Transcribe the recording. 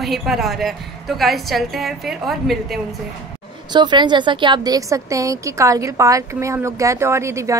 वहीं पर आ रहे हैं। तो गाइस चलते हैं फिर और मिलते हैं उनसे। सो फ्रेंड्स, जैसा कि आप देख सकते हैं कि कारगिल पार्क में हम लोग गए थे और ये दिव्यांश।